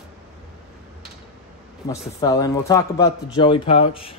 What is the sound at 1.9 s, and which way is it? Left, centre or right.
A man's voice, centre.